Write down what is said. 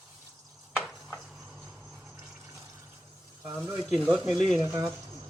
ตามด้วยกลิ่นโรสแมรี่นะครับ